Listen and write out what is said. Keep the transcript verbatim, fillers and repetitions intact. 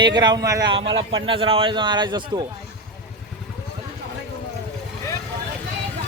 एक राऊंड मारला, आम्हाला पन्नास राऊंड मारायचा असतो.